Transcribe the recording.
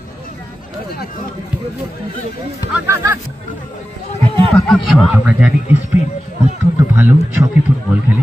দ্বিপাক্ষিক শট, আমরা জানি স্পিন অত্যন্ত ভালো, ছকে ফুটবল খেলে।